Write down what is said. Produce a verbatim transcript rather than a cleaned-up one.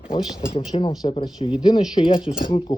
Ось таким чином все працює. Єдине, що я цю скрутку